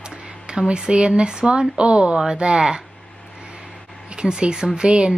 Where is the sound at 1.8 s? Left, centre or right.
Right.